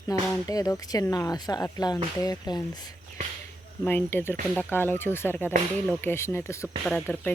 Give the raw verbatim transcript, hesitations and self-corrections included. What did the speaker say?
అంటే ఏదో ఒక చిన్న ఆశ అట్లా అంతే ఫ్రెండ్స్. మా ఇంటి ఎదురుకుండా కాలువ చూసారు కదండి, లొకేషన్ అయితే సూపర్ అదిరిపోయింది.